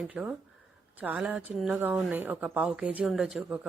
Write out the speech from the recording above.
ఇంట్లో చాలా చిన్నగా ఉన్నాయి, ఒక పావు కేజీ ఉండొచ్చు ఒక.